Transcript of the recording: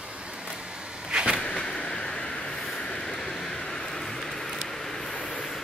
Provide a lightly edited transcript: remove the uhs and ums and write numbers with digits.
(no speech)